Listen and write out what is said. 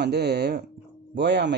வந்து போயா.